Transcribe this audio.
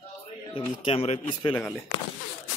अभी कैमरे इस पे लगा ले।